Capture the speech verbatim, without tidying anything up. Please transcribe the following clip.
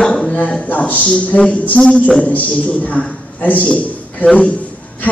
我们的老师可以精准的协助他，而且可以。